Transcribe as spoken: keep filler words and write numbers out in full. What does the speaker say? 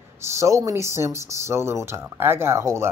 So many Sims, so little time. I got a whole lot.